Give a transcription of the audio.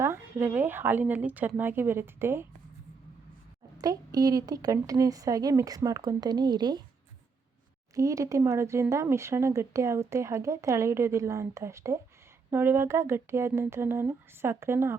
ರವೆ ಹಾಲಿನಲ್ಲಿ ಚೆನ್ನಾಗಿ ಬೆರೆತಿದೆ. ಮತ್ತು ಈ ರೀತಿ ಕಂಟಿನ್ಯೂಸ್ ಆಗಿ ಮಿಕ್ಸ್ ಮಾಡ್ಕೊತಾನೆ ಇರಿ. ಈ ರೀತಿ ಮಾಡೋದ್ರಿಂದ ಮಿಶ್ರಣ ಗಟ್ಟಿ ಆಗುತ್ತೆ, ಹಾಗೆ ತಳೆ ಹಿಡಿಯೋದಿಲ್ಲ ಅಂತ ಅಷ್ಟೇ. ನೋಡಿ, ಇವಾಗ ಗಟ್ಟಿಯಾದ ನಂತರ ನಾನು ಸಕ್ಕರೆನ.